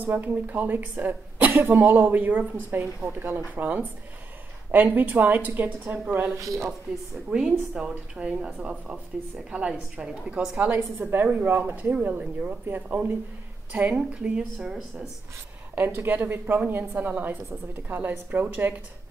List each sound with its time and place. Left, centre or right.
0.0 s speech: right
6.3 s speech: right
7.2 s a woman's voice: centre
15.7 s speech: right